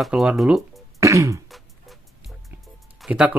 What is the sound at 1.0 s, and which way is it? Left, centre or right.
Throat clearing, right.